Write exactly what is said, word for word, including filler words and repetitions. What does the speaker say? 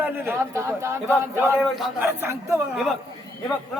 थांब, थांब, थांब, हे बघ, हे बघ, हे बघ, थांब, अरे सांगतो बघ. हे बघ, हे बघ.